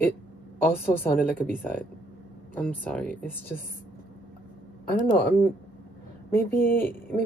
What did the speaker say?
It also sounded like a B-side. I'm sorry. It's just, I don't know. Maybe.